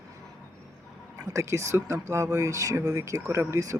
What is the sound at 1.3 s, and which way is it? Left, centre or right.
Speech, right.